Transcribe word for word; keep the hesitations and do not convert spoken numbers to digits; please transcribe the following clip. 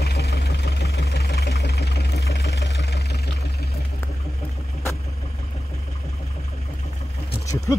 Cieplutko.